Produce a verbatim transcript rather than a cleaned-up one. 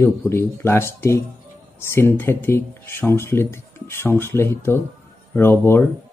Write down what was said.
উপৰিও plastic, synthetic, সংশ্লেষিত rubber.